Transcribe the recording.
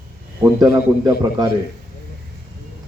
कोणत्या ना कोणत्या प्रकारे.